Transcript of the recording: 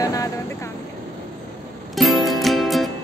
நான் அதை வந்து காமிக்கிறேன்.